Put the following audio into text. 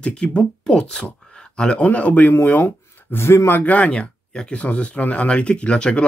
Bo po co? Ale one obejmują wymagania, jakie są ze strony analityki. Dlaczego?